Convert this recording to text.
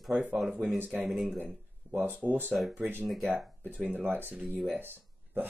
Profile of women's game in England, whilst also bridging the gap between the likes of the US. But